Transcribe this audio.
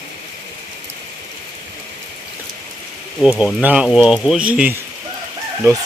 Ua hauv nag uas huab zig.